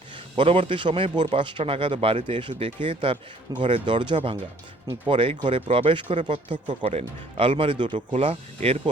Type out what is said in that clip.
পরবর্তী সময়ে ভোর 5টা নাগাদ বাড়িতে এসে দেখে তার ঘরের দরজা ভাঙা। পরে ঘরে প্রবেশ করে প্রত্যক্ষ করেন আলমারি দুটো খোলা। এরপর।